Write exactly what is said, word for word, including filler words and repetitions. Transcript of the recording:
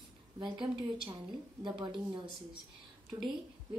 Welcome to your channel, The Budding Nurses. Today we